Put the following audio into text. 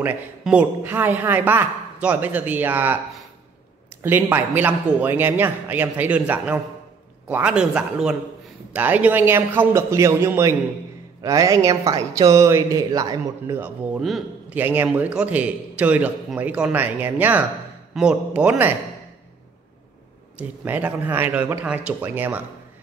Này, 1 2 2 3. Rồi bây giờ thì lên 75 củ anh em nhá. Anh em thấy đơn giản không? Quá đơn giản luôn. Đấy, nhưng anh em không được liều như mình. Đấy, anh em phải chơi để lại một nửa vốn thì anh em mới có thể chơi được mấy con này anh em nhá. 1 4 này. Mẹ ra con 2 rồi, mất 20 anh em ạ.